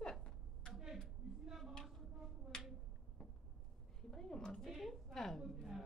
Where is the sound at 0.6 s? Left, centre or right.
Centre.